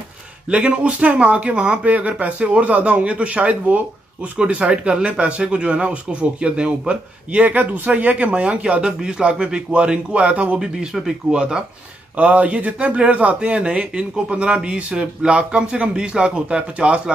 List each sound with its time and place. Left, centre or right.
0.5 s a man's voice: right
7.4 s speech: right
8.8 s a man's voice: right
10.6 s a man's voice: centre
12.2 s a man's voice: right